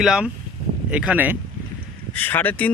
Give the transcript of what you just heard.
দিলাম এখানে 3.5।